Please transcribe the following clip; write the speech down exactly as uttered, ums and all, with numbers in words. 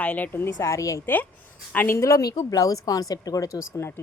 Highlight ఉంది శారీ అయితే. And ఇందులో మీకు బ్లౌజ్ కాన్సెప్ట్ కూడా చూసుకున్నట్లయితే.